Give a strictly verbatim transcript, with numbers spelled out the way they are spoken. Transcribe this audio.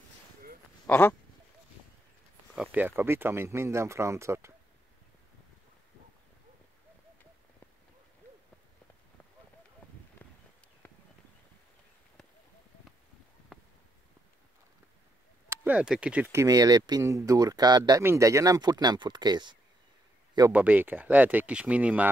Aha. Kapják a vitamint, minden francot. Lehet egy kicsit kimélé pindurkát, de mindegy, nem fut, nem fut, kész. Jobb a béke. Lehet egy kis minimál.